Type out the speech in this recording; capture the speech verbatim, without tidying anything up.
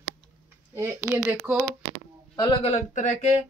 ये, ये देखो अलग अलग तरह के।